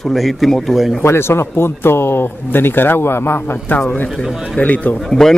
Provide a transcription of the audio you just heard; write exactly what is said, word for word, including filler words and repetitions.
Sus legítimos dueños. ¿Cuáles son los puntos de Nicaragua más afectados en este delito? Bueno,